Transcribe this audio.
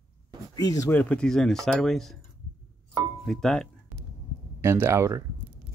Easiest way to put these in is sideways, like that, and the outer.